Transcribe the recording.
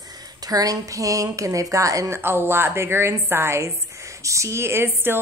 turning pink and they've gotten a lot bigger in size. She is still